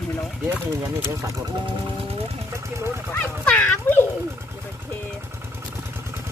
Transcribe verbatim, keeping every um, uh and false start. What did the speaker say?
เดี๋ยวพยายามนี่เดี๋ยวสัตว์หมด โอ้ จักกิโลนะปะ ป่าวิ่ง อย่าไปเท